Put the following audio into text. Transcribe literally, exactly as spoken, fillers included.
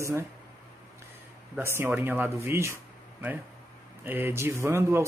Né? Da senhorinha lá do vídeo, né? É, Divando ao